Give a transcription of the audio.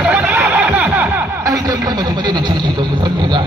Ai dan mace ce da ciki ba mu san me za a.